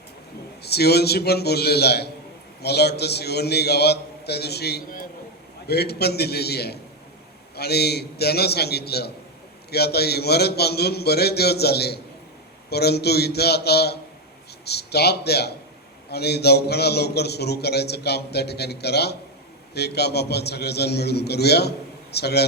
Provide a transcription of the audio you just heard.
सीओनशी पण बोललेलं आहे. मला वाटतं सीओननी गावात त्या दिवशी भेट पण दिलेली आहे आणि त्यांना सांगितलं की आता इमारत बांधून बरेच दिवस झाले, परंतु इथं आता स्टाफ द्या आणि दवाखाना लवकर सुरू करायचं काम त्या ठिकाणी करा. हे काम आपण सगळेजण मिळून करूया. सगळ्यांना.